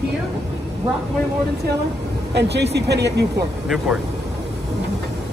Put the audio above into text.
Here, Rockaway Lord and Taylor, and JCPenney at Newport. Newport.